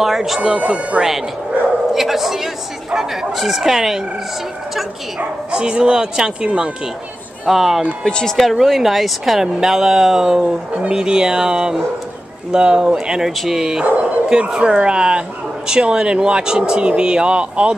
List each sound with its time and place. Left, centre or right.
0.0 s speech: centre
0.4 s speech: right
2.0 s a man's voice: centre
5.5 s speech: centre
7.4 s a man's voice: centre
8.0 s speech: centre
8.5 s speech: centre
13.3 s speech: centre